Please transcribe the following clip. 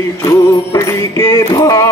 झोपड़ी के।